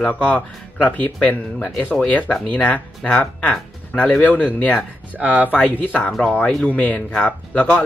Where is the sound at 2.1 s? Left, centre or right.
Left.